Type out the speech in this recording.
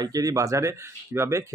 পাইকারি বাজারে কীভাবে।